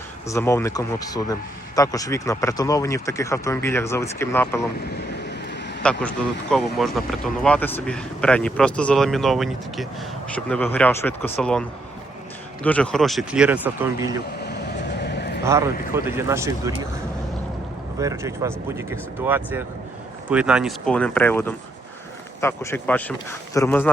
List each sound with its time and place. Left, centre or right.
0.3 s a man's voice: centre
5.8 s speech: centre
12.6 s speech: centre
14.4 s vehicle: left
15.4 s speech: centre
18.0 s a man's voice: centre